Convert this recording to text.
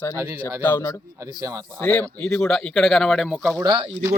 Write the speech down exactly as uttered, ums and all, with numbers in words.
అని చెప్తా ఉన్నాడు. అది సేమ్ అట్లా. సేమ్ ఇది కూడా ఇక్కడ కనబడే మొక్క కూడా ఇది కూడా.